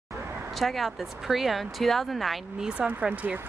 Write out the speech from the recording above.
Check out this pre-owned 2009 Nissan Frontier.